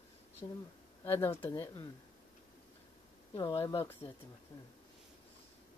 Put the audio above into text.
死ぬあ、治ったね。うん。今 WiMAX やってます。うん。